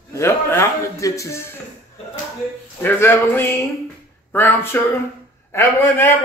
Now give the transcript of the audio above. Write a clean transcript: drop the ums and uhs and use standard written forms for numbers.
Yep, out in the ditches. There's Eveline, Brown Sugar. Evelyn.